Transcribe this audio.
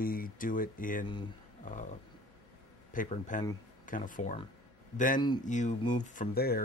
Do it in paper and pen kind of form. Then you move from there.